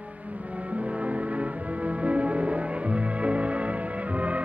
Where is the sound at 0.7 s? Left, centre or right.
Right.